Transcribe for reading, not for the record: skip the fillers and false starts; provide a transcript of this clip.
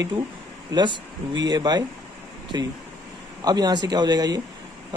2 plus VA by 3। अब यहाँ से क्या हो जाएगा, ये?